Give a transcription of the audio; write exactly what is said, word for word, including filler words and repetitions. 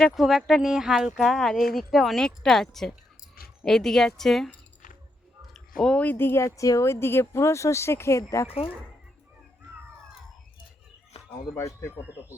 এটা খুব একটা নেই, হালকা। আর এই দিকটা অনেকটা আছে, এইদিকে আছে, ওই দিকে আছে, ওই দিকে পুরো সর্ষে ক্ষেত দেখো। আমাদের বাড়ির থেকে কতটা?